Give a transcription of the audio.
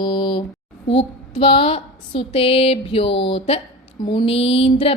उक्त्वा सुतेभ्योत मुनीन्द्र।